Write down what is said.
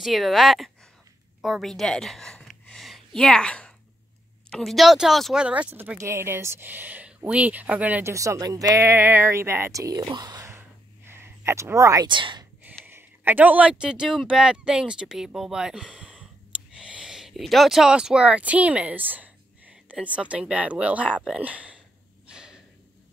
It's either that or be dead. Yeah. If you don't tell us where the rest of the brigade is, we are going to do something very bad to you. That's right. I don't like to do bad things to people, but if you don't tell us where our team is, then something bad will happen.